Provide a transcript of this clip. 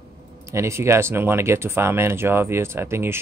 And if you guys don't want to get to File Manager, obvious, I think you should.